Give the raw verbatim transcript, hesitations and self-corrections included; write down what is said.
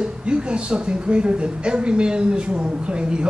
You got something greater than every man in this room who claimed he